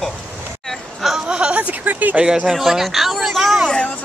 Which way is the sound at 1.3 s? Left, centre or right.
Right.